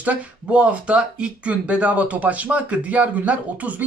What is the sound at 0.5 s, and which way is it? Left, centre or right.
Speech, right.